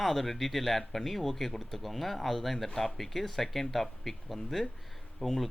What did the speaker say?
அதோட detail add பண்ணி okay கொடுத்துக்கோங்க. அதுதான் இந்த topic. Second topic வந்து உங்களுக்கு.